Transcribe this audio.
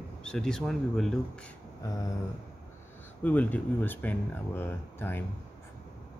So this one we will look, we will spend our time.